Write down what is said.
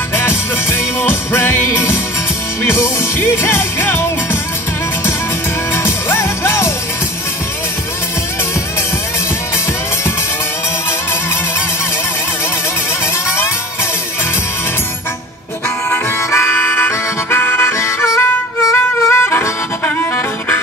That's the same old phrase. Sweet home Chicago. Let's go!